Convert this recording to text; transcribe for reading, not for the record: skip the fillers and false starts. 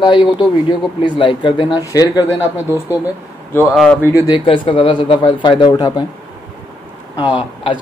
आई हो तो वीडियो को प्लीज़ लाइक कर देना, शेयर कर देना अपने दोस्तों में जो वीडियो देखकर इसका ज़्यादा से ज़्यादा फ़ायदा उठा पाएँ। आज।